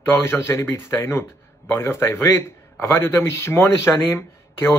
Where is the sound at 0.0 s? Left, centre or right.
Left.